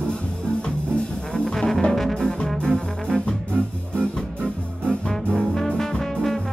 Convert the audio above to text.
(no speech)